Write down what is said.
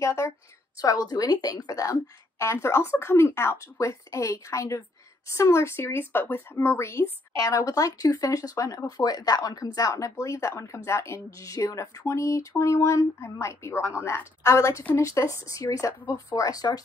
Together, so I will do anything for them. And they're also coming out with a kind of similar series, but with Marie's, and I would like to finish this one before that one comes out, and I believe that one comes out in June of 2021. I might be wrong on that. I would like to finish this series up before I start